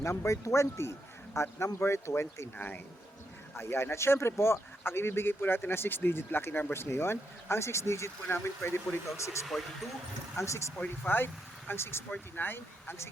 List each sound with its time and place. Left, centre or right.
0.0 s speech: left
3.5 s speech: left
8.3 s speech: left
9.1 s speech: left
9.5 s speech: centre
10.3 s speech: left
10.8 s speech: left